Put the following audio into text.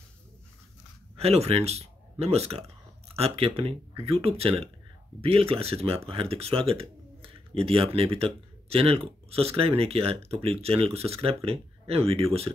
Hello friends, नमस्कार। आपके अपने YouTube channel BL classes में आपका हार्दिक स्वागत है। यदि आपने अभी तक चैनल को सब्सक्राइब नहीं किया है तो प्लीज़ चैनल को सब्सक्राइब करें एवं वीडियो को शेयर।